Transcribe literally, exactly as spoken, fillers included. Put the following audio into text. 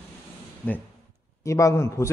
네, 이 방은 보조.